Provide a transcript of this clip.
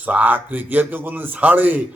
চাকরি কি আর কেউ কোনদিন ছাড়ে?